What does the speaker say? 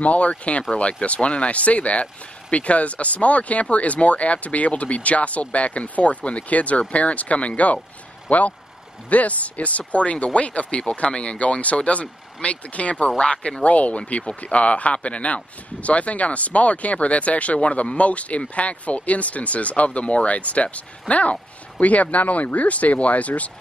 Smaller camper like this one, and I say that because a smaller camper is more apt to be able to be jostled back and forth when the kids or parents come and go. Well, this is supporting the weight of people coming and going so it doesn't make the camper rock and roll when people hop in and out. So I think on a smaller camper, that's actually one of the most impactful instances of the MORryde steps. Now, we have not only rear stabilizers,